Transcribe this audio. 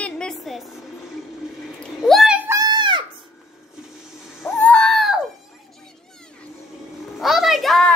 Didn't miss this. What is that? Whoa! Oh my god!